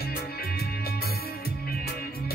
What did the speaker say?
(no speech)